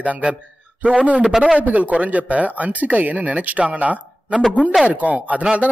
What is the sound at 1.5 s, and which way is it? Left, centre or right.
Speech, right.